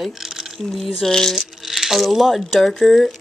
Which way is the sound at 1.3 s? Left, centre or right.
Centre.